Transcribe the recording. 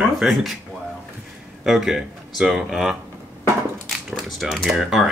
I think. Wow. Okay, so, store this down here.